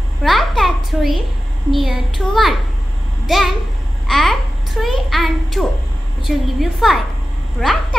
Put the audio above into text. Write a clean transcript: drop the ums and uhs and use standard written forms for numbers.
Write that 3 near to 1. Then add 3 and 2, which will give you 5. Write